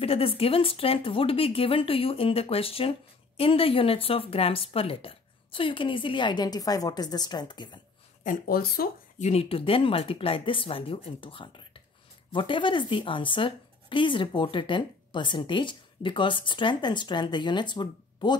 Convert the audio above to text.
Beta, this given strength would be given to you in the question in the units of grams per liter. So you can easily identify what is the strength given. And also you need to then multiply this value into 100. Whatever is the answer, please report it in percentage, because strength and strength, the units would both